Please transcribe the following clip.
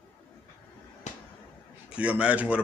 Can you imagine what a